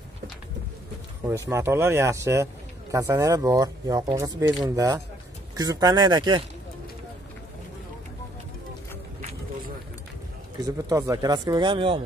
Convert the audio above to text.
Xo'sh, motorlar yaxshi, konditsioneri bor, yoqilg'isi benzinda. Kuzov qanday edi, aka? Kuzovi toza, kraska bo'lganmi, yo'qmi?